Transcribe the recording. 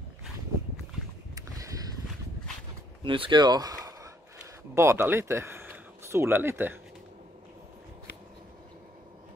Nu ska jag bada lite, sola lite.